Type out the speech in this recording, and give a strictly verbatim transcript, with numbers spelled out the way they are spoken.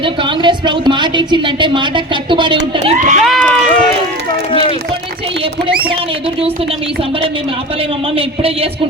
కాంగ్రెస్ ప్రభుత్వం మాట ఇచ్చిందంటే మాట కట్టుబడి ఉంటది. ప్రాణం పోయినా సరే. మేము ఇప్పటి నుంచే ఎప్పుడెప్పుడా అని ఎదురు చూస్తున్నాం. ఈ సంబరం మేము ఆపలేమమ్మా, మేము ఇప్పుడే చేసుకుంటాం.